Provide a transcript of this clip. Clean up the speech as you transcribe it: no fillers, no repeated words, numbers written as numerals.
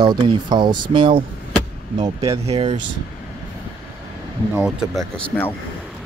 Without any foul smell, no pet hairs, no tobacco smell.